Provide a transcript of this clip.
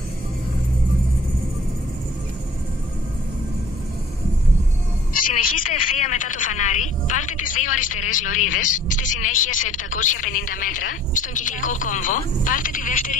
Συνεχίστε ευθεία μετά το φανάρι, πάρτε τις δύο αριστερές λωρίδες, στη συνέχεια σε 750 μέτρα, στον κυκλικό κόμβο, πάρτε τη δεύτερη.